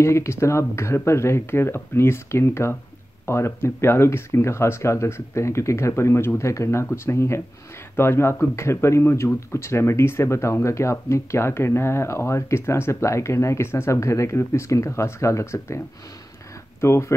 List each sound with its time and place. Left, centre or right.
0.0 s speech: left
16.8 s speech: left